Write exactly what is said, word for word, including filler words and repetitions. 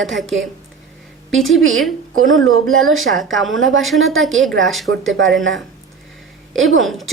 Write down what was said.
থাকে। পৃথিবীর কোনো লোভ লালসা, কামনা বাসনা তাকে গ্রাস করতে পারে না এবং।